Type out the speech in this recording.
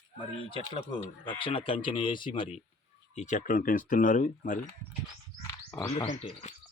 మరి ఈ చెట్లకు రక్షణ కంచెను వేసి మరి ఈ చెట్లను పెంచుతున్నారు. మరి ఎందుకంటే.